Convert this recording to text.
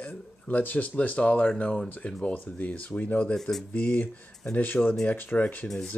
Let's just list all our knowns in both of these. We know that the V initial in the x direction is